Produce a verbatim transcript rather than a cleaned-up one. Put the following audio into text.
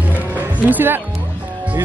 You see that?